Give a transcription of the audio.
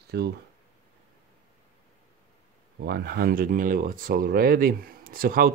To 100 milliwatts already. So how